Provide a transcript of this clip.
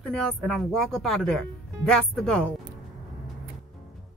Else, and I'm gonna walk up out of there. That's the goal.